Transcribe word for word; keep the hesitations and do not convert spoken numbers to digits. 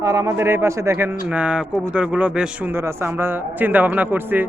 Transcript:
আর আমাদের এই পাশে দেখেন আহ, কবুতরগুলো বেশ সুন্দর আছে। আমরা চিন্তা ভাবনা করছি।